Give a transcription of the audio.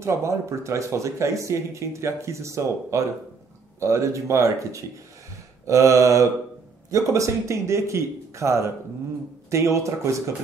Trabalho por trás fazer, que aí sim a gente entra em aquisição, a área de marketing. E eu comecei a entender que, cara, tem outra coisa que eu